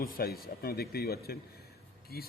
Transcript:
Size আপনারা দেখতেই পাচ্ছেন কি।